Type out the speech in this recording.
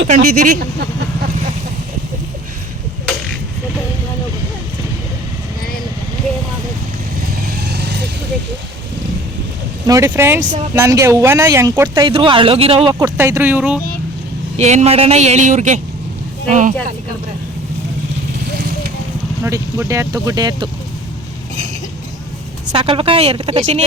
ಕಂಡಿದ್ದೀರಿ. ನೋಡಿ ಫ್ರೆಂಡ್ಸ್, ನನಗೆ ಹೂವನ ಹೆಂಗೆ ಕೊಡ್ತಾ ಇದ್ರು, ಅಳೋಗಿರೋ ಹೂವು ಕೊಡ್ತಾ ಇದ್ರು ಇವರು. ಏನು ಮಾಡೋಣ ಹೇಳಿ ಇವ್ರಿಗೆ. ನೋಡಿ, ಗುಡ್ಡೆ ಹತ್ತು ಗುಡ್ಡೆ ಹತ್ತು ಸಾಕಲ್ವಕ್ಕ? ಎರಡು ತಗೋತೀನಿ.